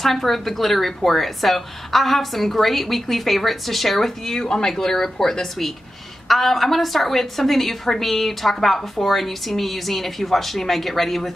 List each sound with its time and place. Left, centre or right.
0.0 s a woman's voice: centre
4.4 s speech: left
6.2 s a woman's voice: centre